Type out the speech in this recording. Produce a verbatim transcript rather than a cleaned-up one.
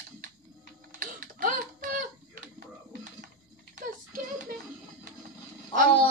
Ah, ah. That scared me. Oh.